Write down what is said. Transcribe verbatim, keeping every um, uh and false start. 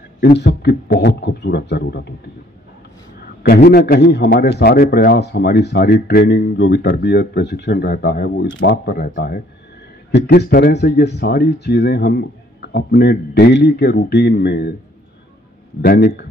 इन सब की बहुत खूबसूरत ज़रूरत होती है। कहीं ना कहीं हमारे सारे प्रयास, हमारी सारी ट्रेनिंग, जो भी तरबियत प्रशिक्षण रहता है, वो इस बात पर रहता है कि किस तरह से ये सारी चीज़ें हम अपने डेली के रूटीन में, दैनिक।